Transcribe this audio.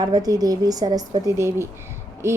పార్వతీదేవి, సరస్వతీదేవి. ఈ.